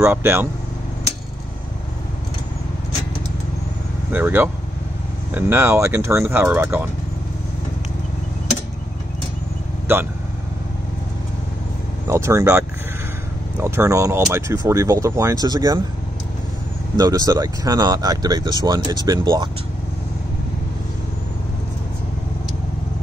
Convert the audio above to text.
Drop down. There we go. And now I can turn the power back on. Done. I'll turn on all my 240 volt appliances again. Notice that I cannot activate this one. It's been blocked.